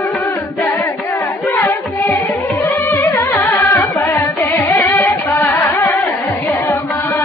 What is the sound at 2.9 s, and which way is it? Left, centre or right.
Music, left.